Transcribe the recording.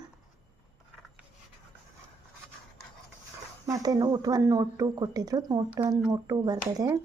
ಮತ್ತು note 1, note 2 ಕೊಟ್ಟಿದ್ದರು. Note 1, note 2 ಬರೆದಿದೆ.